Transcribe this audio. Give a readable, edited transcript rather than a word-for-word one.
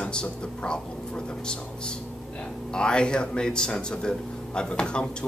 Sense of the problem for themselves. Yeah. I have made sense of it. I've come to